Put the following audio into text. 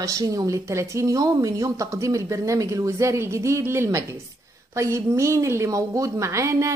يوم لل 30 يوم من يوم تقديم البرنامج الوزاري الجديد للمجلس. طيب مين اللي موجود معانا؟